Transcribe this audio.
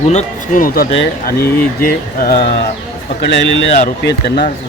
खूनच खून होतात आहे आणि जे पकडले गेलेले आरोपी आहेत त्यांना.